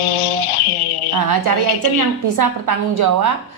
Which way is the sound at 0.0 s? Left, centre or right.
Left.